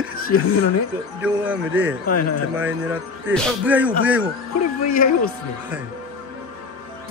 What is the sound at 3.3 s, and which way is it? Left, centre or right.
Speech, centre.